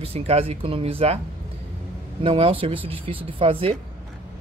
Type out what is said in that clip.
Em casa e economizar. Não é um serviço difícil de fazer.